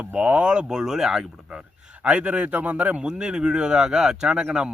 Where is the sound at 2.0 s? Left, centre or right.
Right.